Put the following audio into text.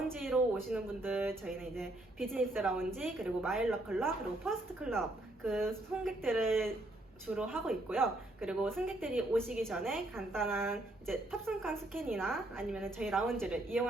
라운지로 오시는 분들 저희는 이제 비즈니스 라운지 그리고 마일러 클럽 그리고 퍼스트 클럽 그 승객들을 주로 하고 있고요. 그리고 승객들이 오시기 전에 간단한 이제 탑승권 스캔이나 아니면 저희 라운지를 이용.